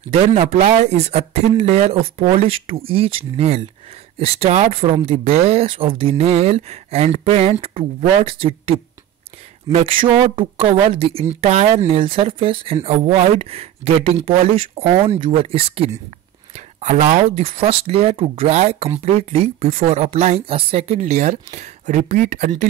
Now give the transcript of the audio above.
Then apply is a thin layer of polish to each nail. Start from the base of the nail and paint towards the tip. Make sure to cover the entire nail surface and avoid getting polish on your skin. Allow the first layer to dry completely before applying a second layer. Repeat until